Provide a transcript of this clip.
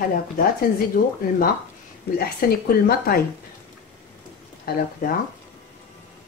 بحال هكذا تنزيدو الماء، من الأحسن يكون الماء طايب بحال هكذا.